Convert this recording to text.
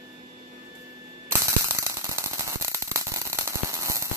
(no speech)